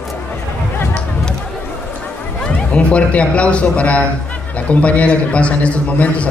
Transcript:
Un fuerte aplauso para la compañera que pasa en estos momentos.